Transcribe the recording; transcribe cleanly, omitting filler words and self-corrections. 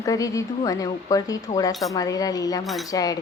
કરી દીધું અને ઉપરથી થોડા સમારેલા લીલા મરચાં એડ.